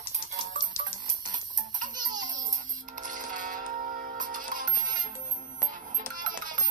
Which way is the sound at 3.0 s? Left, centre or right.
Right.